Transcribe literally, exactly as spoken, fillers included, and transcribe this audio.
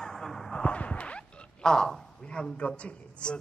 Ah, we haven't got tickets.